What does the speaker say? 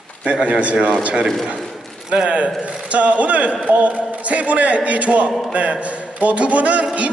네, 안녕하세요. 찬열입니다. 네. 자, 오늘 세 분의 이 조합. 네. 두 분은.